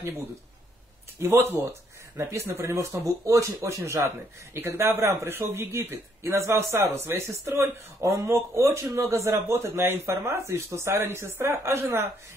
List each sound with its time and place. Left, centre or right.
1.2 s a man's voice: right